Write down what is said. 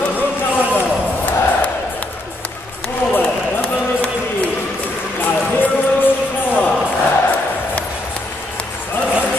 Kawano. Forward, number 18, Naohiro Ishikawa.